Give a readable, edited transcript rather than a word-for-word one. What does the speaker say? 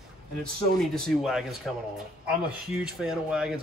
And it's so neat to see wagons coming on. I'm a huge fan of wagons.